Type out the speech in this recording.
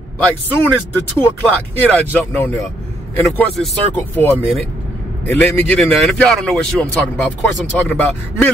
Like, soon as the 2 o'clock hit, I jumped on there. And of course, it circled for a minute and let me get in there. And if y'all don't know what shoe I'm talking about, of course, I'm talking about Milli.